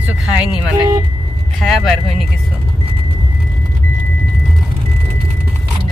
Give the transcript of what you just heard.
কিছু খাইনি, মানে খায়া বের হয়নি কিছু।